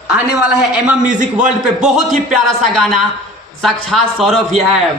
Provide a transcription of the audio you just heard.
आने वाला है एमएम म्यूजिक वर्ल्ड पे बहुत ही प्यारा सा गाना, साक्षात सौरभ भैया है।